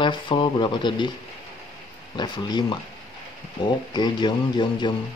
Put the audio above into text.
Level berapa tadi? Level 5. Oke, jam.